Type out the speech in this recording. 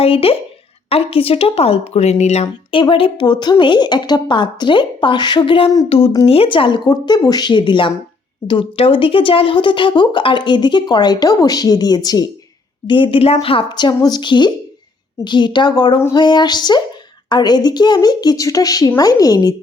সাইডে আর কিছুটা পাল্প করে নিলাম। এবারে প্রথমেই একটা পাত্রে 500 গ্রাম দুধ নিয়ে জাল করতে বসিয়ে দিলাম। দুধটা ওদিকে জাল হতে থাকুক, আর এদিকে কড়াইটাও বসিয়ে দিয়েছি। দিয়ে দিলাম হাফ চামচ ঘি। ঘিটা গরম হয়ে আসছে, আর এদিকে আমি কিছুটা সিমাই নিয়ে নিচ্ছি।